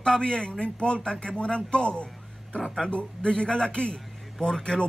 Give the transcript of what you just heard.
Está bien, no importa que mueran todos tratando de llegar aquí, porque los